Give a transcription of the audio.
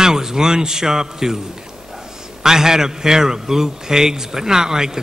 I was one sharp dude. I had a pair of blue pegs, but not like the